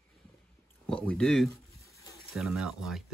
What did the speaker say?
What we do, thin them out like